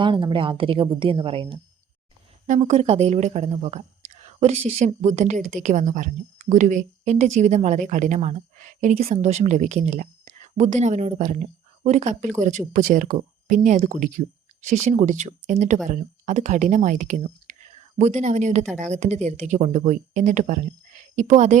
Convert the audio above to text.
അതാണ് നമ്മുടെ ആന്തരിക ബുദ്ധി എന്ന് പറയുന്നത്. നമുക്കൊരു കഥയിലൂടെ കടന്നു പോകാം. ഒരു ശിഷ്യൻ ബുദ്ധന്റെ അടുത്തേക്ക് വന്നു പറഞ്ഞു, ഗുരുവേ, എന്റെ ജീവിതം വളരെ കഠിനമാണ്, എനിക്ക് സന്തോഷം ലഭിക്കുന്നില്ല. ബുദ്ധൻ അവനോട് പറഞ്ഞു, ഒരു കപ്പിൽ കുറച്ച് ഉപ്പ് ചേർക്കൂ, പിന്നെ അത് കുടിക്കൂ. ശിഷ്യൻ കുടിച്ചു. എന്നിട്ട് പറഞ്ഞു, അത് കഠിനമായിരിക്കുന്നു. ബുദ്ധൻ അവനെ ഒരു തടാകത്തിന്റെ തീരത്തേക്ക് കൊണ്ടുപോയി. എന്നിട്ട് പറഞ്ഞു, ഇപ്പോൾ അതേ